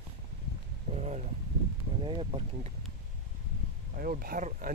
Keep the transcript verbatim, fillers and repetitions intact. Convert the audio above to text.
Voilà، هنايا ال parking، ايوا البحر.